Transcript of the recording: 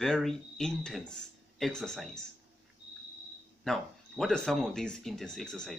Very intense exercise. Now, what are some of these intense exercises?